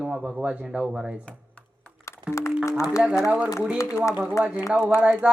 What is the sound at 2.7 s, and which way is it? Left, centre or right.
Speech, left.